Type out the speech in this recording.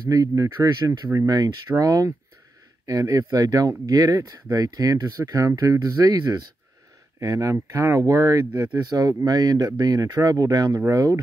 Need nutrition to remain strong, and if they don't get it, they tend to succumb to diseases. And I'm kind of worried that this oak may end up being in trouble down the road.